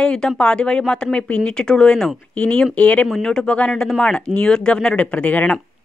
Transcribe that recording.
യുദ്ധം പാതിവഴി മാത്രമേ പിന്നിട്ടിട്ടുള്ളൂ എന്നും ഇനിയും ഏറെ മുന്നോട്ടു പോകാനുണ്ടെന്നുമാണ് ന്യൂയോർക്ക് ഗവർണറുടെ പ്രതികരണം.